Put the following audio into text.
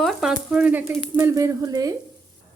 পাঁচফোড়নের একটা স্মেল বের হলে।